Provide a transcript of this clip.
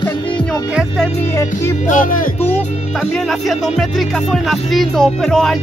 El niño que es de mi equipo. Tú también haciendo métrica suenas lindo, pero hay